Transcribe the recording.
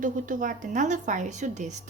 Готувати. Наливаю сюди 100